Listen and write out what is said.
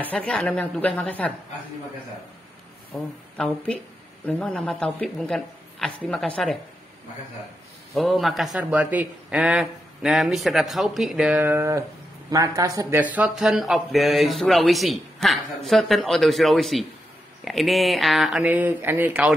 Makassar kan Anda yang tugas Makassar? Asli Makassar. Oh, Taufik, memang nama Taufik bukan asli Makassar ya? Makassar. Oh, Makassar berarti nah, Mr. Taufik the Makassar, the Sultan of the Sulawesi. Ha, Sultan of the Sulawesi. Ya, ini kau.